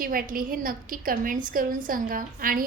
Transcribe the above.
वाटली हे नक्की कमेंट्स करून सांगा आणि.